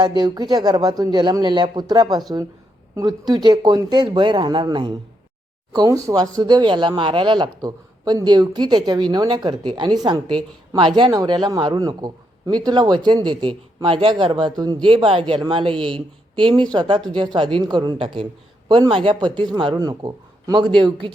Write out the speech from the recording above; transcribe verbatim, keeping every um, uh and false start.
देवकीच्या गर्भातून जन्मलेल्या पुत्रापासून मृत्यूचे कोणतेच भय राहणार नाही. कंस वासुदेव याला मारायला लागतो, पण देवकी त्याच्या विनवण्या करते आणि सांगते, माझ्या नवऱ्याला मारू नको. मी तुला वचन देते, माझ्या गर्भातून जे बाळ जन्माला येईल ते मी स्वतः तुझ्या स्वाधीन करून टाकेन, पण माझ्या पतीस मारू नको. मग देवकीच्या.